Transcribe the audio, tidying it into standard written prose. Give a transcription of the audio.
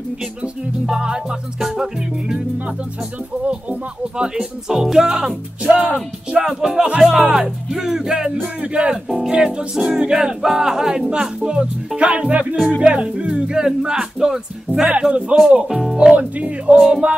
Gebt uns Lügen, Wahrheit macht uns kein Vergnügen. Lügen macht uns fett und froh, Oma, Opa ebenso. Jump, jump, jump und noch einmal. Lügen, Lügen, gebt uns Lügen. Wahrheit macht uns kein Vergnügen. Lügen macht uns fett und froh. Und die Oma.